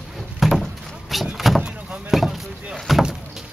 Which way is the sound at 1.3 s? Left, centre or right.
Centre.